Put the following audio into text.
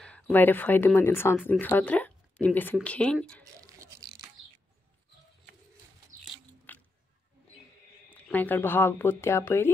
واریاہ فٲیدٕ منٛد اِنسان سٕنٛدِ خٲطرٕ، یِم گژھن کھیٚنۍ۔ وۄنۍ کَڑٕ بہٕ ہاکھ بوٚد تہِ اَپٲری۔